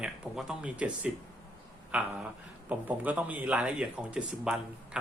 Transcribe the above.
เนี่ยผมก็ต้องมี 70ผมก็ต้องมีรายละเอียดของ 70 วันทั้ง